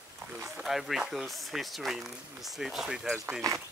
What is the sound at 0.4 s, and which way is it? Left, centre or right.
Speech, centre.